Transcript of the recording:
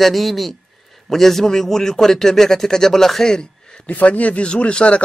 Nini? Mwenyezi Mungu miguuni nilikuwa nitembea katika jambo la kheri, nifanyie vizuri sana.